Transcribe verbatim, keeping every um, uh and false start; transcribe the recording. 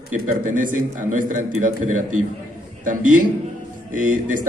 Que pertenecen a nuestra entidad federativa. También eh, destacamos.